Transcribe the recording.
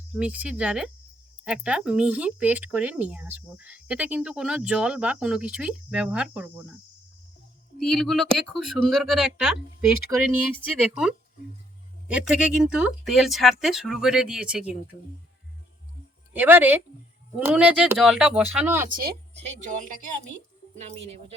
মিক্সির জারে একটা মিহি পেস্ট করে নিয়ে আসব। এতে কিন্তু কোনো জল বা কোনো কিছুই ব্যবহার করব না। তিলগুলোকে খুব সুন্দর করে একটা পেস্ট করে নিয়ে এসেছি। দেখুন, এর থেকে কিন্তু তেল ছাড়তে শুরু করে দিয়েছে কিন্তু। এবারে উনুনে যে জলটা বসানো আছে সেই জলটাকে আমি নামিয়ে নেব।